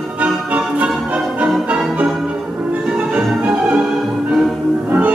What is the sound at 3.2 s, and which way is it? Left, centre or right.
Music, centre.